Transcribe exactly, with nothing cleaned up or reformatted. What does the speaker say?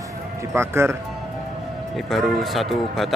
Di pagar ini baru satu batang.